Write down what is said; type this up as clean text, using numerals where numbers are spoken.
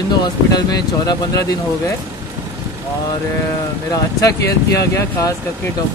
Hospital में 14-15 दिन हो गए और मेरा अच्छा केयर किया गया, खास करके।